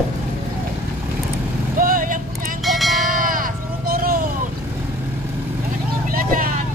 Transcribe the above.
Woi, yang punya anggota, suruh turun. Jangan di mobil aja.